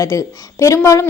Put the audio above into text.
பெரும்பாலும்.